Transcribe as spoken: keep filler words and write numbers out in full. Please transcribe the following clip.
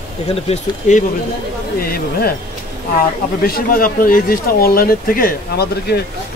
এখানে পেস্ট এইভাবে এইভাবে, হ্যাঁ। আর আপনার বেশিরভাগ আপনার এই জিনিসটা অনলাইনের থেকে আমাদেরকে।